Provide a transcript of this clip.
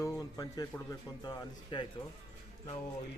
ಒಂದು ಪಂಚೆ ಕೊಡಬೇಕು ಅಂತ ಅನಿಸಿಕೆ ಆಯಿತು. ನಾವು ಇಲ್ಲಿ.